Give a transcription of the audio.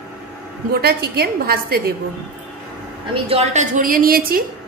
গোটা চিকেন ভাজতে দেব। আমি জলটা ঝরিয়ে নিয়েছি।